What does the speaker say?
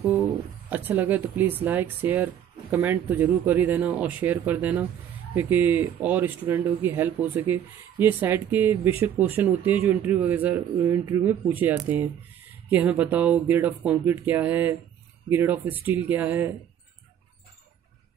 को अच्छा लगा तो please like share comment तो ज़रूर कर ही देना और शेयर कर देना, क्योंकि और स्टूडेंटों की हेल्प हो सके। ये साइट के बेसिक क्वेश्चन होते हैं जो इंटरव्यू वगैरह इंटरव्यू में पूछे जाते हैं कि हमें बताओ grade of concrete क्या है, grade of steel क्या है।